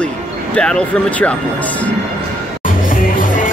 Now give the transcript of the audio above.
Battle for Metropolis.